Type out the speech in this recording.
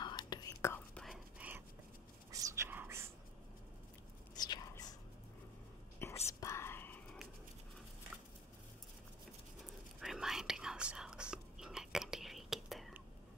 How do we cope with stress? Stress is by reminding ourselves, ingatkan diri kita.